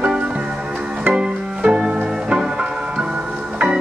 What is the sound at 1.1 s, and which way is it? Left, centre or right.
Music, centre.